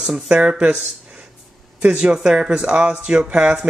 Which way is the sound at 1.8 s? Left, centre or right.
Right.